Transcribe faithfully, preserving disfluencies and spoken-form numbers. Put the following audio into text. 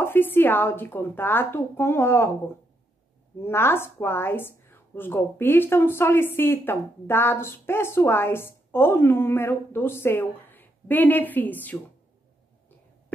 Oficial de contato com o órgão, nas quais os golpistas solicitam dados pessoais ou número do seu benefício.